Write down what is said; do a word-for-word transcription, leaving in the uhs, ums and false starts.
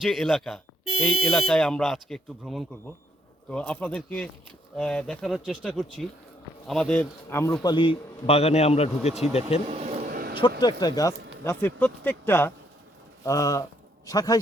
যে এলাকা, এই এলাকায় আমরা আজকে একটু ভ্রমণ করব। তো আপনাদেরকে দেখানোর চেষ্টা করছি। আমাদের আম্রপালি বাগানে আমরা ঢুকেছি। দেখেন ছোট্ট একটা গাছ, গাছের প্রত্যেকটা শাখায়।